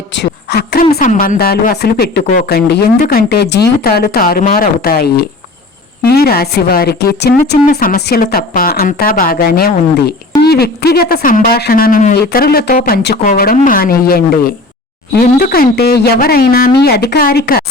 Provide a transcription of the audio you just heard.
అక్రమ సంబంధాలు అసలు పెట్టుకోకండి, ఎందుకంటే జీవితాలు తారుమారవుతాయి. ఈ రాశి వారికి చిన్న చిన్న సమస్యలు తప్ప అంతా బాగానే ఉంది. ఈ వ్యక్తిగత సంభాషణను ఇతరులతో పంచుకోవడం మానేయండి, ఎందుకంటే ఎవరైనా మీ అధికారిక